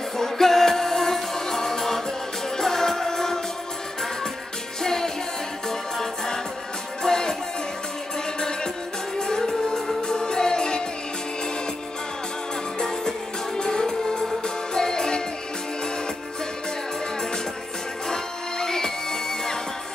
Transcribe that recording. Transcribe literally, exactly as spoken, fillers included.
Girls all over the world. I could be chasing, but my time would be wasted. Ain't nothing on you, baby. Nothing on you, baby. Check it out. Hi.